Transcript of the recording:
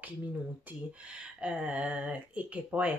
Minuti e che poi è